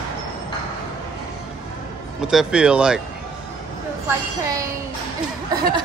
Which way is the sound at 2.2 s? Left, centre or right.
Centre.